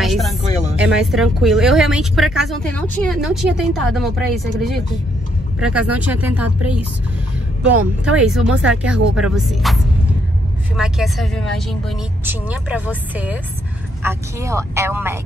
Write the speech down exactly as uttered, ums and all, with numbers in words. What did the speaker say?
Mais tranquilo. É mais tranquilo. Eu realmente, por acaso, ontem não tinha, não tinha tentado, amor, pra isso, acredita? Por acaso não tinha tentado pra isso. Bom, então é isso. Vou mostrar aqui a rua pra vocês. Vou filmar aqui essa filmagem bonitinha pra vocês. Aqui, ó, é o Mac.